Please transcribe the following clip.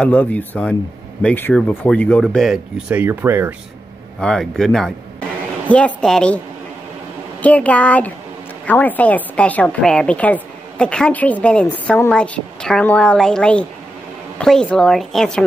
I love you, son. Make sure before you go to bed you say your prayers. All right, good night. Yes, Daddy. Dear God, I want to say a special prayer because the country's been in so much turmoil lately. Please, Lord, answer